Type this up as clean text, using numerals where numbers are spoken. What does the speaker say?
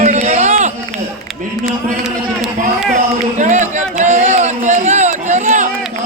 മിന്നും പ്രകടനത്തിന്റെ.